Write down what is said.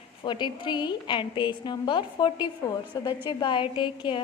43 and page number 44. So बच्चे, bye, take care.